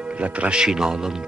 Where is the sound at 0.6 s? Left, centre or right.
Centre.